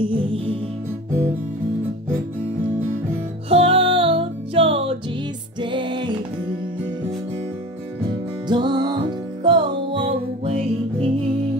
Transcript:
Oh, Georgie, stay. Don't go away.